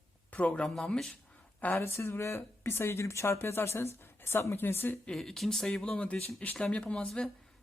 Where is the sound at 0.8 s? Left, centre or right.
Centre.